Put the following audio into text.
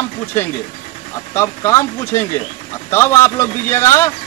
पूछेंगे और तब काम पूछेंगे और तब आप लोग दीजिएगा।